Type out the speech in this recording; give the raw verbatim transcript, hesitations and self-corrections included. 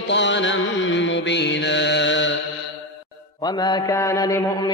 سلطانا مبينا. وما كان لمؤمن.